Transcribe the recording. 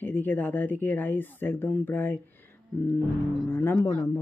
এদিকে দাদা এদিকে রাইস একদম প্রায় নামবো নামবো।